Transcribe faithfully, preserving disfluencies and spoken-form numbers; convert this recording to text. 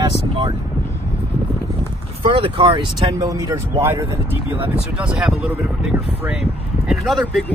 Aston Martin. The front of the car is ten millimeters wider than the D B eleven, so it does have a little bit of a bigger frame. And another big